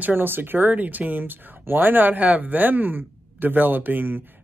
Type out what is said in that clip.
Internal security teams, why not have them developing